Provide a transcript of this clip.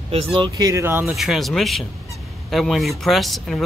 Is located on the transmission, and when you press and